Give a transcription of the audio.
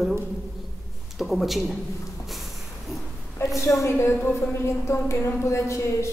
Pero tocou a China. Eres a única da túa familia entón que non pudeches.